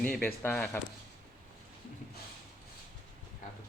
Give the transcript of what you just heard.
นี่เบสต้าครับ ครับ